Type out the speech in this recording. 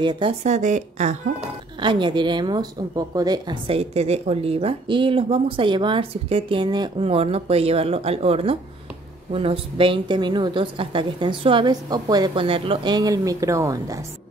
Media taza de ajo. Añadiremos un poco de aceite de oliva y los vamos a llevar, si usted tiene un horno puede llevarlo al horno unos 20 minutos hasta que estén suaves o puede ponerlo en el microondas.